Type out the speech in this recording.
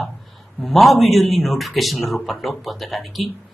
మా వీడియోల్ని నోటిఫికేషన్ల రూపంలో పొందడానికి.